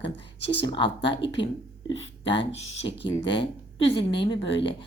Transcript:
Şişim altta, ipim üstten şu şekilde, düz ilmeğimi böyle.